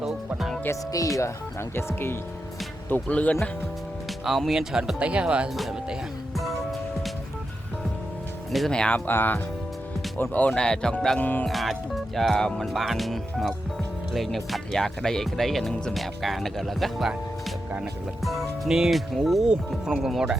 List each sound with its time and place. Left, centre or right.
0.9 s speech: left
1.7 s speech: left
2.9 s speech: left
4.2 s speech: centre
8.5 s speech: centre
8.9 s speech: left
10.5 s speech: centre
11.2 s speech: left
11.4 s speech: centre
18.2 s speech: centre
19.5 s speech: centre